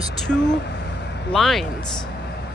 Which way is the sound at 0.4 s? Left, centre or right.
Left.